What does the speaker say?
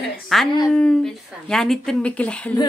عن يعني تمك الحلو.